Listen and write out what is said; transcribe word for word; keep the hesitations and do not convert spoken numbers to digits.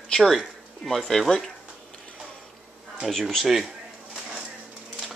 Cherry, my favorite, as you can see.